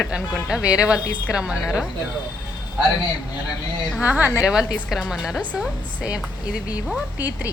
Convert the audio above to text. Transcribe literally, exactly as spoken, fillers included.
అనుకుంటా, వేరే వాళ్ళు తీసుకురమ్మన్నారు. ఆహా, వేరే వాళ్ళు తీసుకురమ్మన్నారు. సో సేమ్ ఇది వివో టీ త్రీ.